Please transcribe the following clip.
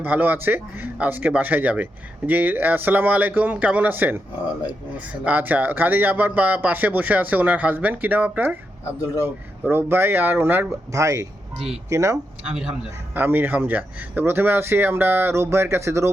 ভালো আছে, আজকে বাসায় যাবে। জি, আসসালামু আলাইকুম, কেমন আছেন? ওয়ালাইকুম আসসালাম। আচ্ছা, খাদিজা আপার পাশে বসে আছে ওনার হাজবেন্ড, কি নাম আপনার? আব্দুল রউফ। রব ভাই। আর ওনার ভাই জি। কি নাম? আমির হামজা। আমির হামজা। তো প্রথমে আসি আমরা রূপ ভাইয়ের কাছে। তো রূপ